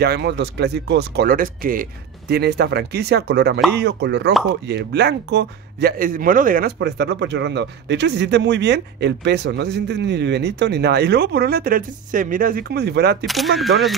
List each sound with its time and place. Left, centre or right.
0.0 s speech: right
13.2 s speech: centre